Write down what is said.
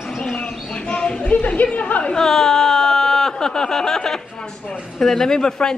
He's like, give me a hug. Oh. He's like, let me befriend.